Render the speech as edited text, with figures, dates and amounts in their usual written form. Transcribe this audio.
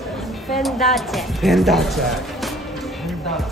フェンダーチェ。フェンダーチェ。